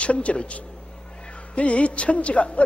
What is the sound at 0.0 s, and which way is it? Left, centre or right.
A man's voice, left.